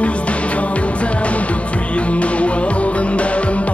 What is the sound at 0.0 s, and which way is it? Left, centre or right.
Music, left.